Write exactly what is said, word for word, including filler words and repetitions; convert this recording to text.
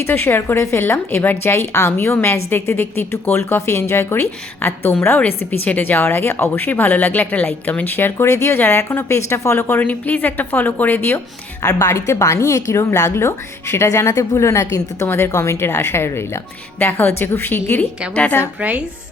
তো শেয়ার করে ফেললাম। এবার যাই আমিও ম্যাচ দেখতে দেখতে একটু cold coffee enjoy করি। আর তোমরাও রেসিপি ছেড়ে যাওয়ার আগে অবশ্যই ভালো লাগলে একটা like, comment, share করে দিও। যারা এখনও পেজটা ফলো করোনি, প্লিজ একটা ফলো করে দিও। আর বাড়িতে বানিয়ে কীরম লাগলো সেটা জানাতে ভুলো না কিন্তু, তোমাদের কমেন্টের আশায় রইলাম। দেখা হচ্ছে খুব শিগগিরই। কেমন টাটা। সারপ্রাইজ।